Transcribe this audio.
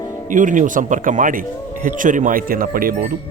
ಇವರು ನೀವು ಸಂಪರ್ಕ ಮಾಡಿ ಹೆಚ್ಚುವರಿ ಮಾಹಿತಿಯನ್ನು ಪಡೆಯಬಹುದು.